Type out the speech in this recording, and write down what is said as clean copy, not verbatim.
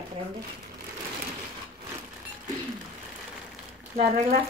Aprende. La regla.